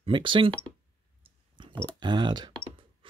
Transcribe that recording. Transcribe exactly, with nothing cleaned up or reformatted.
Mixing. We'll add.